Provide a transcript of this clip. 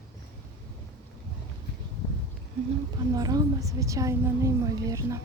Ну, панорама, звичайно, неймовірна.